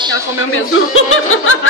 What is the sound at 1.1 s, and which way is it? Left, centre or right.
Snicker, left.